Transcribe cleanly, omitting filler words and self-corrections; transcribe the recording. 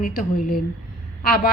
হইলেন। আবার।